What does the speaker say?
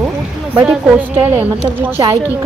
But ये coaster है, मतलब जो चाय की।